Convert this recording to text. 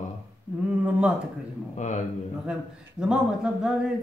نو ما ته کلمه وایه. زما مطلب دا دی.